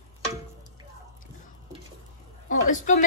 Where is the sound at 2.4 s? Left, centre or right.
Left.